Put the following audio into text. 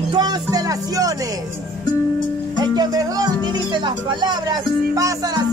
Constelaciones. El que mejor utilice las palabras pasa a la